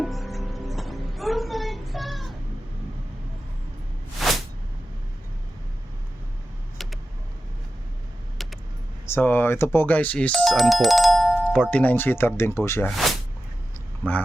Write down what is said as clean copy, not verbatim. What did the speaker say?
So ito po guys is ano po, 49 seater din po siya.